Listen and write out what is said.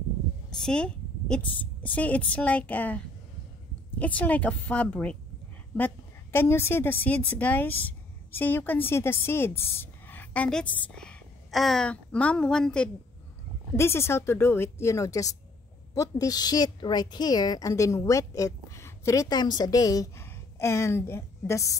See, it's like a fabric. But can you see the seeds, guys? See, you can see the seeds. And it's, Mom wanted, this is how to do it, you know, just put this sheet right here and then wet it 3 times a day, and